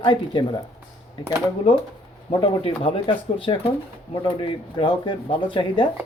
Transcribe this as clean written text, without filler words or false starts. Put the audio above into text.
IP camera. এই ক্যামেরাগুলো মোটামুটি ভালোই কাজ করছে এখন, মোটামুটি গ্রাহকের ভালো চাহিদা।